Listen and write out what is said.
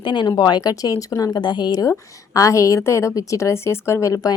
అయితే నేను bye cut చేయించుకున్నాను కదా హెయిర్, ఆ హెయిర్తో ఏదో పిచ్చి డ్రెస్ చేసుకొని వెళ్ళిపోయాను.